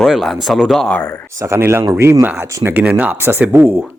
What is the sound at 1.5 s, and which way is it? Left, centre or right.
Speech, right.